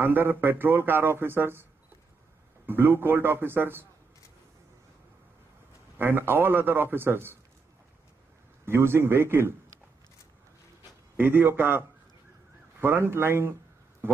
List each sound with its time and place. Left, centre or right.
0.0 s speech: right
5.9 s speech: right
8.6 s speech: right
10.8 s a sound: right
12.8 s speech: right